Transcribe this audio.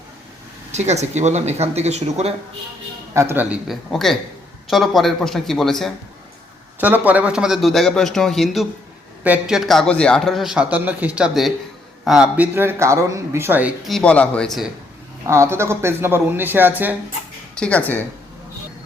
ঠিক আছে, কি বললাম? এখান থেকে শুরু করে এতটা লিখবে। ওকে, চলো পরের প্রশ্ন কি বলেছে। চলো পরের প্রশ্ন আমাদের দু দাগের প্রশ্ন, হিন্দু প্যাট্রিয়ট কাগজে 1857 খ্রিস্টাব্দে বিদ্রোহের কারণ বিষয়ে কি বলা হয়েছে? তো দেখো পেজ নম্বর 19-এ আছে, ঠিক আছে।